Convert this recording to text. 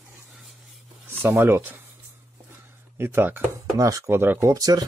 Самолет. Итак, наш квадрокоптер.